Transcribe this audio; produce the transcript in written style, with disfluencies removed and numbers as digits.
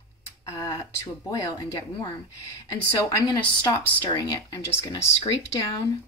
to a boil and get warm. And so I'm going to stop stirring it. I'm just going to scrape down.